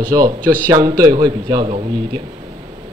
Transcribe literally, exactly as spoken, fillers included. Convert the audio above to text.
时候就相对会比较容易一点。